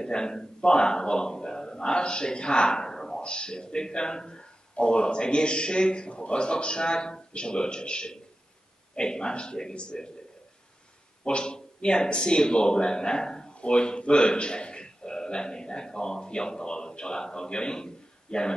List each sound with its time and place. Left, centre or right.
0.0 s a man's voice: centre
11.2 s a man's voice: left